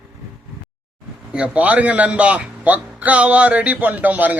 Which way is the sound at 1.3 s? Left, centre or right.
Centre.